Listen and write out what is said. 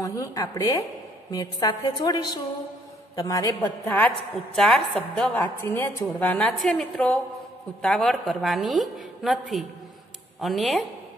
અહીં આપણે મેટ સાથે જોડીશું. તમારે બધા જ ઉચ્ચાર શબ્દ વાંચીને જોડવાના છે મિત્રો, ઉતાવળ કરવાની નથી. અને